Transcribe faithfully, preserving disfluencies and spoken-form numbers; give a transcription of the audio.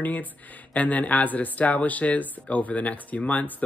Needs. And then as it establishes over the next few months,